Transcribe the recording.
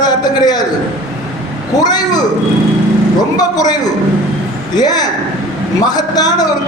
அர்த்தம் கிடையாது. குறைவு, ரொம்ப குறைவு. ஏன்? மகத்தான ஒரு